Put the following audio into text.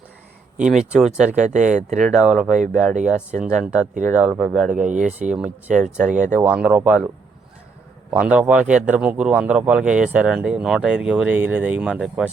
ఈ మిర్చి వచ్చేసరికి అయితే 355 బ్యాడ్గా సింజెంటా 355 బ్యాడ్గా వేసి మిర్చి వచ్చేసరికి అయితే 100 రూపాయలు. 100 రూపాయలకి ఇద్దరు ముగ్గురు 100 రూపాయలకే వేసారండి. 105కి ఎవరు వేయలేదు, వేయమని రిక్వెస్ట్.